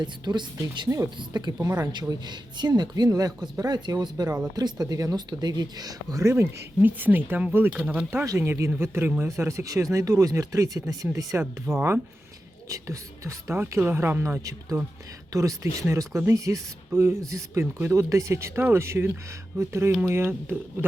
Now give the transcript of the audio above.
Туристичний, от такий помаранчевий цінник, він легко збирається, я його збирала. 399 гривень, міцний, там велике навантаження він витримує. Зараз, якщо я знайду розмір 30 на 72, чи до 100 кілограм начебто, туристичний розкладний зі спинкою. От десь я читала, що він витримує, да,